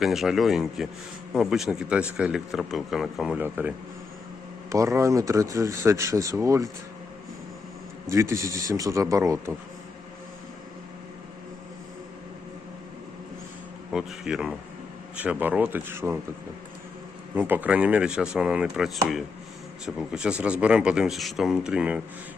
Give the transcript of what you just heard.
Конечно, легенькие. Но обычно китайская электропилка на аккумуляторе. Параметры: 36 вольт, 2700 оборотов. Вот фирма. Чи обороти, чи що воно таке. Ну, по крайней мере, сейчас вона не працює. Ця пилка. Сейчас розберемо, подивимося, що там внутри.